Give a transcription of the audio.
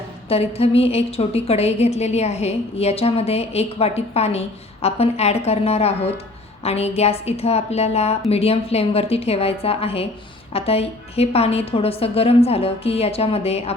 तर इथं मी एक छोटी कढई घेतलेली आहे. याच्यामध्ये एक वाटी पाणी आपण ॲड करणार आहोत आणि गॅस इथं आपल्याला मीडियम फ्लेमवरती ठेवायचा आहे. आता हे पाणी थोडंसं गरम झालं की याच्यामध्ये.